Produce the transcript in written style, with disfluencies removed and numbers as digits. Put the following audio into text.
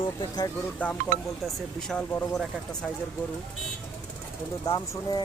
অপেক্ষায় গরুর দাম কম বলতেছে, বিশাল বড় বড় এক একটা সাইজের গরু, কিন্তু দাম শুনে।